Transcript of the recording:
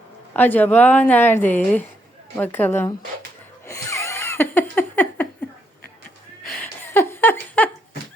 Acaba nerede? Bakalım.